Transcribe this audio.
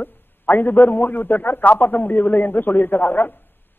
5 பேர் மூழ்கிவிட்டனர், காப்பாற்ற முடியவில்லை என்று சொல்லியிருக்கிறார்கள்.